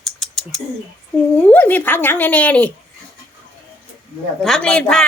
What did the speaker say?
อุ้ย มีผักหยังแน่ๆ นี่ ผักลีดผ้